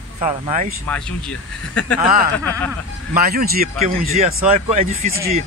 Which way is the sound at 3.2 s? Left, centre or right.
Right.